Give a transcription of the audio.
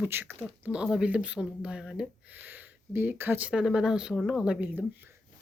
Bu çıktı. Bunu alabildim sonunda yani. Birkaç denemeden sonra alabildim.